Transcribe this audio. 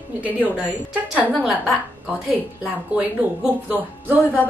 Những cái điều đấy chắc chắn rằng là bạn có thể làm cô ấy đổ gục rồi. Rồi và.